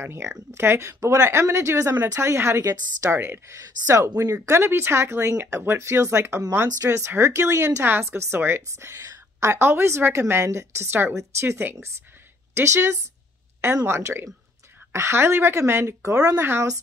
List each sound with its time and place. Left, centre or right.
0.0 s a woman's voice: right
2.6 s a woman's voice: right
3.1 s a woman's voice: right
3.5 s a woman's voice: right
7.8 s a woman's voice: right
16.3 s a woman's voice: right